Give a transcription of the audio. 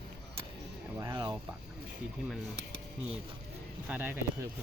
แต่ว่าถ้าเราปัก seed ที่มันนี่ค่าได้ก็จะเพิ่มขึ้น